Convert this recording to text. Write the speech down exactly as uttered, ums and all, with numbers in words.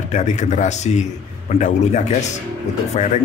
Dari generasi pendahulunya guys. Untuk fairing.